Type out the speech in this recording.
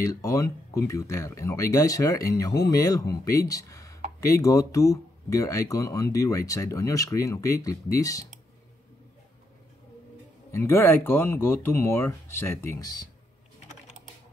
On computer. And okay guys, here in Yahoo Mail homepage, okay, go to gear icon on the right side on your screen. Okay, click this. And gear icon, go to more settings.